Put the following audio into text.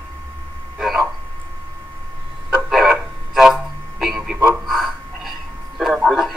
I don't know. Whatever, just being people. Yeah.